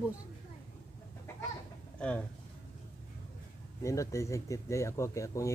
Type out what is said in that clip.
Boss. Ah. Nindot kay sig jay ako kay akong.